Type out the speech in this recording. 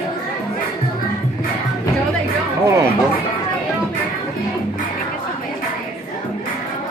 No, they don't. Hold on, boy.